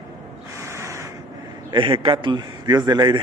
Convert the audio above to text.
Ehecatl, dios del aire.